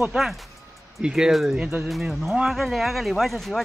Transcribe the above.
Bogotá. ¿Y qué ella te dijo? Entonces me dijo, no, hágale, hágale, váyase, váyase.